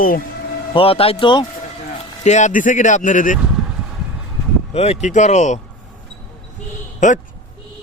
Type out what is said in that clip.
হ তাই তো, টেয়া দিছে কিনা আপনার? ওই কি করো? হেই।